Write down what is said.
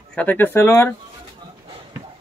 সাথে একটা সালোয়ার।